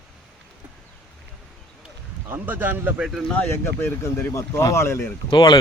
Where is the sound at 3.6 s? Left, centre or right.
Left.